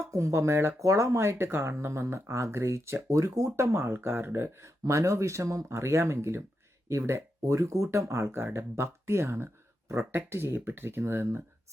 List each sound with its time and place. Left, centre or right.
0.0 s speech: right
0.8 s speech: right
3.5 s speech: right
4.8 s speech: right